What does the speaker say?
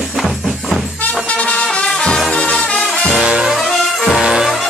(no speech)